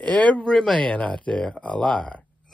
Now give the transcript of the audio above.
Every man out there a liar.